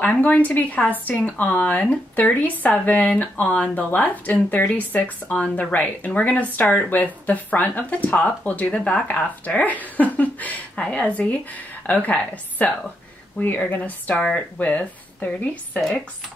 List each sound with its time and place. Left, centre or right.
0.0 s speech: left